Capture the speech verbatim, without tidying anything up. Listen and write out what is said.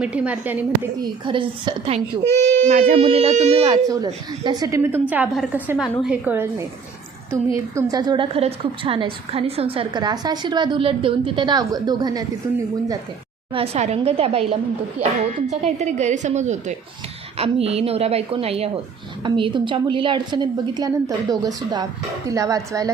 मिठी मारते आणि म्हणते की खरंच thank you, माझ्या मुलीला तुम्ही वाचवलं, त्यासाठी मी तुमचे आभार कसे मानू हे कळत नाही. तुम्ही तुमचा जोडा खरंच खूप छान आहे, सुखाने संसार करा, असा आशीर्वाद उलट देऊन ती त्या दोघांना तिथून निघून जाते. तेव्हा सारंग त्या बाईला म्हणतो की अहो, तुमचा काहीतरी गैरसमज होतोय, आम्ही नवरा बायको नाही आहोत. आम्ही तुमच्या मुलीला अडचणीत बघितल्यानंतर दोघंसुद्धा तिला वाचवायला.